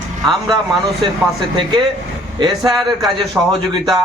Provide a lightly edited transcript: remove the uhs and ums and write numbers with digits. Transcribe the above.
আমরা মানুষের পাশে থেকে এসআইআর এর কাজে সহযোগিতা।